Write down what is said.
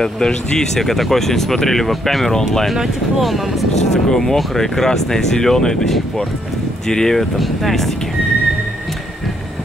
Дожди, всякое такое. Сегодня смотрели веб-камеру онлайн. Но тепло, мама сказала. Все такое мокрое, красное, зеленое до сих пор. Деревья там, листики.